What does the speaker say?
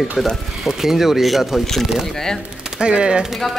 이쁘다. 개인적으로 얘가 더 이쁜데요? 얘가요? 아, 예.